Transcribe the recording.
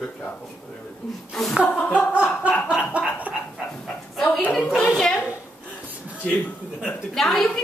Chapel, but everything. So in conclusion, Jim, now you can.